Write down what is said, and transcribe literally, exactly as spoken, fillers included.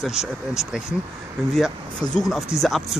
entsprechen, wenn wir versuchen, auf diese abzuzielen.